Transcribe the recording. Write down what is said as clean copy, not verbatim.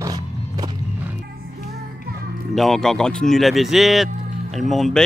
Donc, on continue la visite. Elle monte bien.